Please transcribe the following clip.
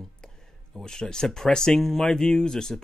Suppressing my views or